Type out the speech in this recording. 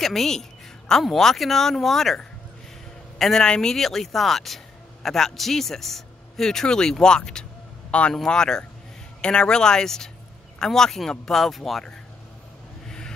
At me, I'm walking on water. And then I immediately thought about Jesus, who truly walked on water. And I realized I'm walking above water.